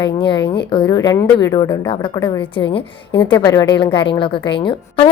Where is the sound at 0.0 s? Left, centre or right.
Centre.